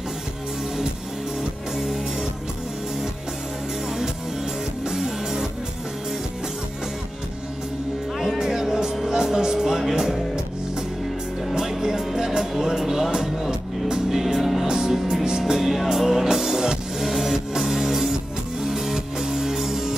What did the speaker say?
Aunque los platos pagues, ya no hay quien te devuelva lo que un día no supiste y ahora sabes.